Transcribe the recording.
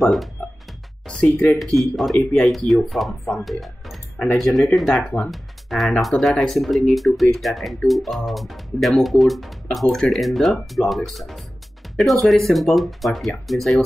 Secret key or API key from there, and I generated that one. And after that, I simply need to paste that into demo code hosted in the blog itself. It was very simple, but yeah, means I was